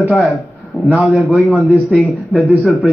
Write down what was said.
Trial. Now they are going on this thing that this will.